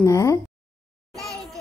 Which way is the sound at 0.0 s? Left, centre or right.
Left.